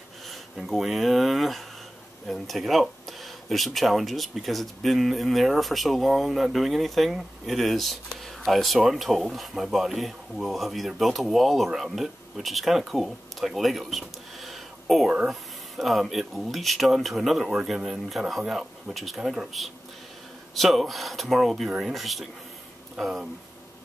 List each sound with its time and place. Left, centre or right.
0.3 s speech: centre